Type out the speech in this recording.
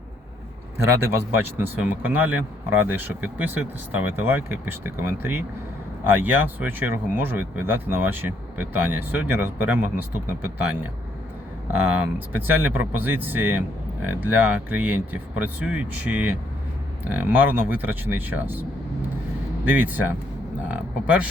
Радий вас бачити на своєму каналі. Радий, що підписуєтесь, ставите лайки, пишете коментарі. А я, в свою чергу, можу відповідати на ваші питання. Сьогодні розберемо наступне питання. Спеціальні пропозиції для клієнтів працюють чи марно витрачений час? Дивіться, по-перше,